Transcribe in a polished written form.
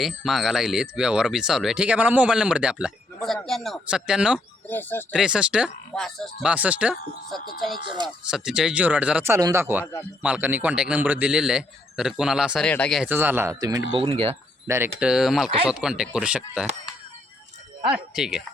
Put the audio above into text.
मागा लागलीत, व्यवहार बी चालू आहे. ठीक आहे, मला मोबाईल नंबर द्या आपला. 97. 97. 63. 63. 62. 62. 47 08. 47 08. जरा चालवून दाखवा. मालकांनी कॉन्टॅक्ट नंबर दिलेला आहे, तर कोणाला असा रेडा घ्यायचा झाला, तुम्ही बघून घ्या, डायरेक्ट मालकासोबत कॉन्टॅक्ट करू शकता. ठीक आहे.